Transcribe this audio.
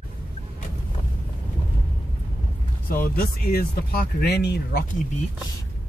So this is the Pakreni Rocky Beach.